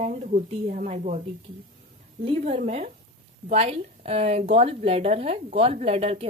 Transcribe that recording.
होती है हमारी बॉडी की। लीवर में bile gall bladder है, गॉल ब्लैडर के।